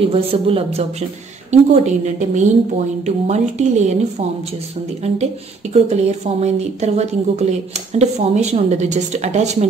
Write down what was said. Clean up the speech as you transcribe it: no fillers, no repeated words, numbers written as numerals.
Reversible absorption. ఇంకోటి ఏంటంటే main point, multi లేయర్ని form చేస్తుంది. అంటే ఇక్కడ ఒక లేయర్ ఫామ్ అయింది, తర్వాత ఇంకొక లేయర్, అంటే ఫార్మేషన్ ఉండదు, జస్ట్ అటాచ్మెంట్.